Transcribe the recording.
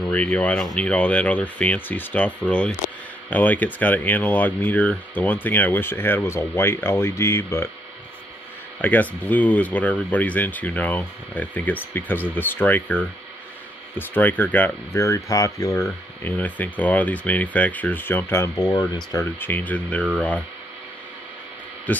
Radio. I don't need all that other fancy stuff, really. I like it's got an analog meter. The one thing I wish it had was a white LED, but I guess blue is what everybody's into now. I think it's because of the Striker. The Striker got very popular, and I think a lot of these manufacturers jumped on board and started changing their